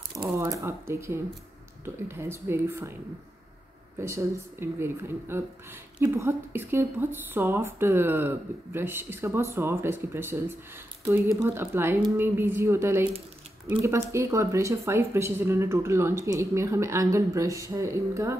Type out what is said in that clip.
और आप देखें तो it has very fine bristles and very fine. अब ये बहुत, इसके बहुत सॉफ्ट ब्रश, इसका बहुत सॉफ्ट है इसके ब्रशेस, तो ये बहुत अप्लाई में भी ईजी होता है। लाइक इनके पास एक और ब्रश है, 5 ब्रशेस इन्होंने टोटल लॉन्च किए। एक मेरे ख्याल में एंगल ब्रश है इनका।